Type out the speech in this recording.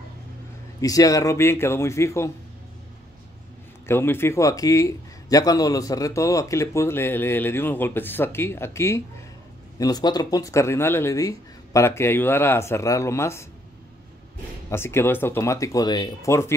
Y sí agarró bien, quedó muy fijo. Quedó muy fijo aquí. Ya cuando lo cerré todo, aquí le di unos golpecitos aquí, aquí. En los cuatro puntos cardinales le di para que ayudara a cerrarlo más. Así quedó este automático de Ford.